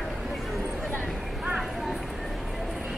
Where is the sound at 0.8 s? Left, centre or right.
Left.